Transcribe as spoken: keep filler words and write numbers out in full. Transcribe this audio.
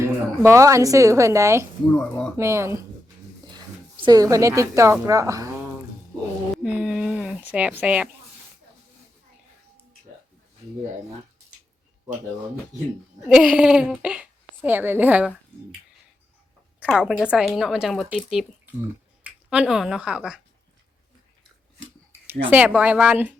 บ่อันสื่อเพิ่นได้ หมูหน่อยบ่ แม่นสื่อเพิ่นใน TikTok เนาะอืมแซ่บแซ่บ เรื่อยๆนะ ก็แต่ว่าไม่กิน แซ่บเรื่อยๆว่ะ ข้าวเพิ่นก็ใส่อันนี้เนาะมันจังบ่ติดติบ อืม อ่อนๆเนาะข้าวกะ แซ่บบ่ไอ้วัน